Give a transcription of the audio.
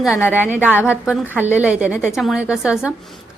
जाणार आहे. आणि डाळ भात पण खाल्लेलं आहे त्याने, त्याच्यामुळे कसं असं.